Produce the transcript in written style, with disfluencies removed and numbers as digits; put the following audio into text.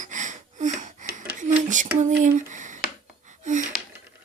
Hemen çıkmalıyım.